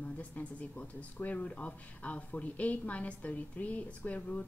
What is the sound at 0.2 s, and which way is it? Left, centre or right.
Speech, left.